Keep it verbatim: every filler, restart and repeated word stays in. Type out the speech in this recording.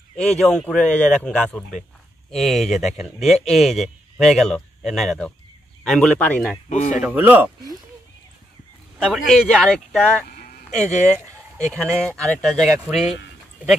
এই যে অঙ্কুরে এই যে এরকম গাছ উঠবে, এই যে দেখেন, দিয়ে এই যে হয়ে গেল। এ নাইরা দাও, আমি বলে পারি না, বুঝছো? এটা হলো। তারপর এই যে আরেকটা, এই যে এখানে আরেকটা জায়গা খুঁড়ি, এটা।